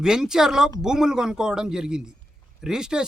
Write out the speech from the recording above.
వెంచర్లో భూములు కొనుక్కోవడం జరిగింది. రిజిస్ట్రేషన్.